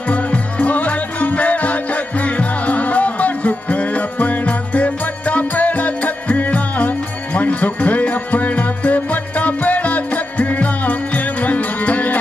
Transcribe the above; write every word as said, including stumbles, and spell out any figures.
ओ लड्डू पेड़ा चखना। मन सुख अपना ते बट्टा पेड़ा चखना, मन सुख अपना ते बट्टा पेड़ा चखना। ये मन।